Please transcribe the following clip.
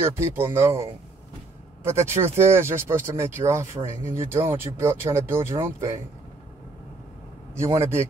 Your people know. But the truth is, you're supposed to make your offering, and you don't. You're trying to build your own thing. You want to be a